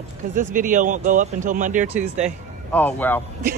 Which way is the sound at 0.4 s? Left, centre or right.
Right.